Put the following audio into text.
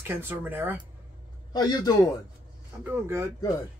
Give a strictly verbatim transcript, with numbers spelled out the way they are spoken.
Ken Cerminara. How you doing? I'm doing good. Good.